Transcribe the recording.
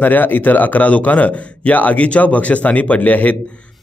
इतर 11 दुकानं या आगीच्या भक्ष्यस्थानी पडली आहेत.